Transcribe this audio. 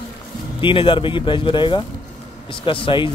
3000 रुपये की प्राइस में रहेगा। इसका साइज़।